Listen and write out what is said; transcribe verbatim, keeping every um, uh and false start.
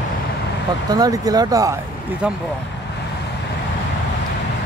പെട്ടെന്ന് അടിക്കില്ല കേട്ടാ ഈ സംഭവം.